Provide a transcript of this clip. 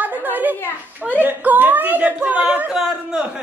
ഒരു ജഡ്ജി വാക്ക് മാറുന്നു.